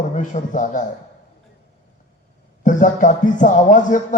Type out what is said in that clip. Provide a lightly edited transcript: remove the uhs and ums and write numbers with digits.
परमेश्वर जागा आहे. त्याच्या काठीचा आवाज येत नाही.